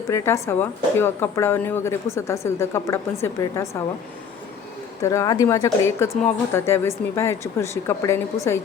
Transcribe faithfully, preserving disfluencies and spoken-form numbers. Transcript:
Separate असावा किंवा कपडाने वगैरे पुसत असेल तर कपडा पण सेपरेट असावा. तर आधी माझ्याकडे एकच मॉब होता, त्यावेळेस मी बाहेरची फरशी कपड्याने पुसायची.